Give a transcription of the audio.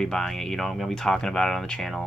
Be buying it. You know, I'm going to be talking about it on the channel.